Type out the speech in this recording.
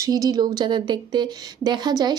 3D look যাতে দেখতে দেখা যায়।